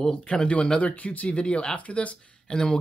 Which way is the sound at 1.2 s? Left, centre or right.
Left.